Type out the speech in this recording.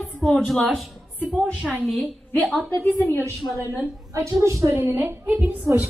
Sporcular, spor şenliği ve atletizm yarışmalarının açılış törenine hepiniz hoş